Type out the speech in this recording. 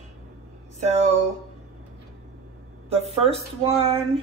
So the first one